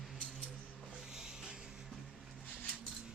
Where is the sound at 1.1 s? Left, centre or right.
Centre.